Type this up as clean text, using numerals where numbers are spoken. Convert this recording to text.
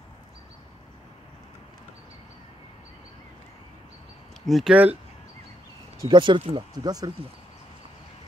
Nickel. Tu gardes ce rythme-là. Tu gardes ce rythme-là.